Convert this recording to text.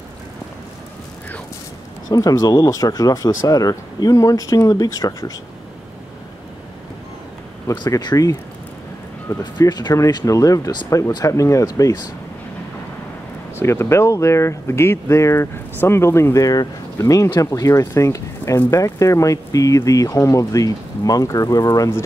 Sometimes the little structures off to the side are even more interesting than the big structures. Looks like a tree with a fierce determination to live despite what's happening at its base. So you got the bell there, the gate there, some building there, the main temple here, I think, and back there might be the home of the monk or whoever runs the